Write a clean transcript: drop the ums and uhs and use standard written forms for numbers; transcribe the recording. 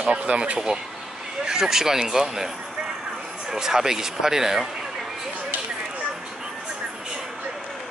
그 다음에 저거 휴족 시간인가? 네. 저거 428이네요.